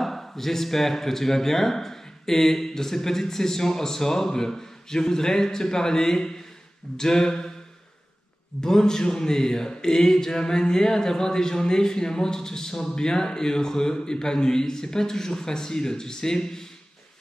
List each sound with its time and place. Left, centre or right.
0.0 s a man's voice: centre
8.5 s a man's voice: centre